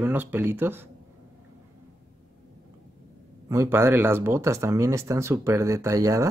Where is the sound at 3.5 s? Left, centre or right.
Centre.